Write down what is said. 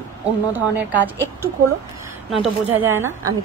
অন্য ধরনের কাজ। একটু খোলো, নয়তো বোঝা যায় না। আমি।